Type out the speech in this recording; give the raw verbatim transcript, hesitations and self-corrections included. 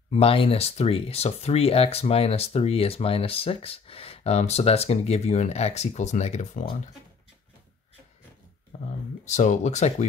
minus three. So three x minus three is minus six. Um, so that's gonna give you an x equals negative one. Um, so it looks like we've